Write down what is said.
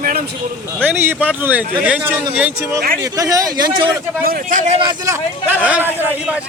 नाही नाही, ही पाठवून यांची मग कशा यांच्यावर.